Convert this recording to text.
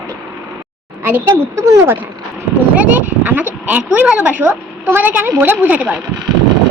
আরেকটা গুরুত্বপূর্ণ কথা, তোমরা যে আমাকে এতই ভালোবাসো, তোমাদেরকে আমি বলে বোঝাতে পারবো।